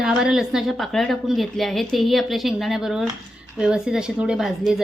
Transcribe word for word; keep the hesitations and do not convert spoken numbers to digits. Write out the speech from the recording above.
दहा बारा लसणाच्या पाकळ्या टाकून घेतल्या आहेत, तेही आपल्या शेंगदाण्याबरोबर व्यवस्थित असे थोडे भाजले.